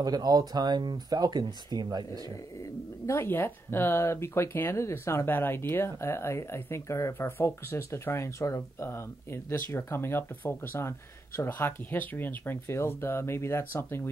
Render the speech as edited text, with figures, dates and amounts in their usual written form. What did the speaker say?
Like an all-time Falcons theme night this year? Not yet. Be quite candid, it's not a bad idea. I think if our focus is to try and sort of, this year coming up, to focus on sort of hockey history in Springfield, maybe that's something we